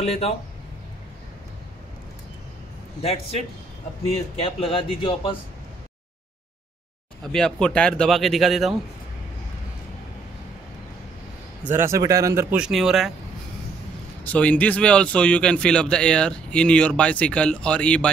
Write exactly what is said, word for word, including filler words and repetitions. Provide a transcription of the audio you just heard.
लेता हूँ। That's it. अपनी कैप लगा दीजिए वापस। अभी आपको टायर दबा के दिखा देता हूँ, ज़रा सा भी टायर अंदर पुश नहीं हो रहा है। So in this way also you can fill up the air in your bicycle or e bike.